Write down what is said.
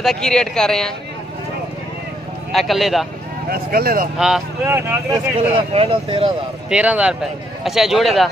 की रेट कर रहे हैं कल्ले दा? इस कल्ले दा? हाँ, इस कल्ले दा फाइनल 13,000। 13,000 रुपए। अच्छा, जोड़े दा?